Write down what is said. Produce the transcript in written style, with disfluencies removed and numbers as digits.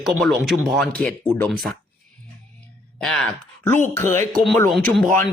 กรมหลวงชุมพรเขตอุดมศักดิ์ ลูกเขยกรมหลวงชุมพร